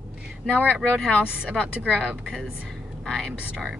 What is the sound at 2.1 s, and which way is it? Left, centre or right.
Speech, centre.